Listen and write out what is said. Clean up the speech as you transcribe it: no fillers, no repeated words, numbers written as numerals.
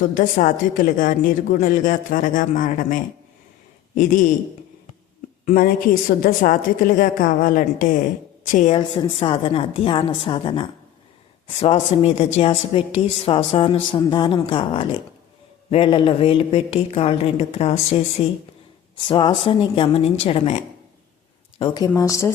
శుద్ధ సాత్వికులుగా, నిర్గుణులుగా త్వరగా మారడమే. ఇది మనకి శుద్ధ సాత్వికులుగా కావాలంటే చేయాల్సిన సాధన ధ్యాన సాధన. శ్వాస మీద ధ్యాస పెట్టి శ్వాసానుసంధానం కావాలి. వేళ్లలో వేలు పెట్టి కాళ్ళు రెండు క్రాస్ చేసి శ్వాసని గమనించడమే. Okay master.